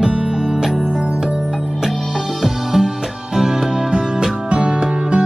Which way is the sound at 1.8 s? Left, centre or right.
Centre.